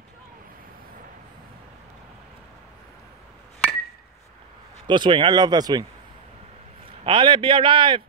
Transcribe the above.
Good swing. I love that swing. Ale, be alive.